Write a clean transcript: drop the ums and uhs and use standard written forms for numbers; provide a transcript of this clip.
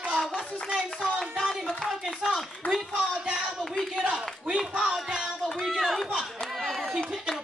What's his name song? Donnie McClurkin song. We fall down, but we get up. We fall down, but we get up. We fall. And we keep picking up.